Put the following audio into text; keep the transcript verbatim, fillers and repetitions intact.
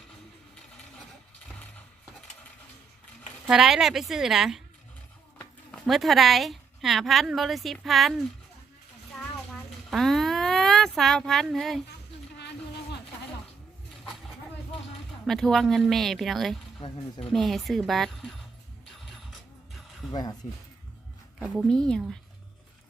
เท่าไรอะไรไปซื้อนะ เมื่อเท่าไรหาพันบริสิบพัน ป้าสาวพันเฮ้ย มาทวงเงินแม่พี่น้องเอ้ย แม่ให้ซื้อบัตร ไปหาสิ กับบุมี่ยังวะ